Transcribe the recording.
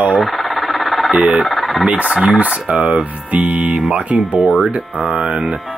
It makes use of the Mockingboard on